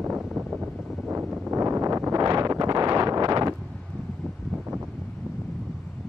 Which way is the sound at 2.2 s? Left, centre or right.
Right.